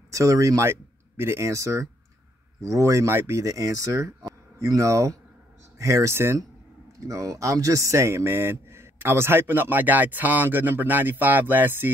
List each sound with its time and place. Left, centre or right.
0.1 s speech: right